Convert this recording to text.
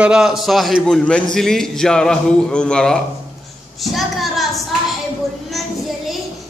صاحب المنزل جاره عمر. شكر صاحب المنزل.